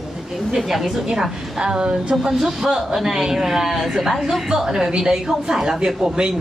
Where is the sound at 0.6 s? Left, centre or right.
Centre.